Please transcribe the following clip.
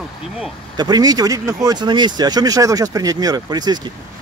Приму. Да примите, водитель находится на месте. А что мешает вам сейчас принять меры, полицейский?